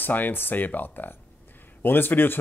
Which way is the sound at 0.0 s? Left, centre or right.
Left.